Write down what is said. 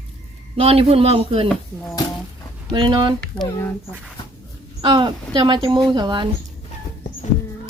นอนอยู่พุ่นบ่เมื่อคืนนี่ บ่ บ่ได้นอน บ่ได้นอนครับ เอ้าจะมาจากโมงสวานนี่ มา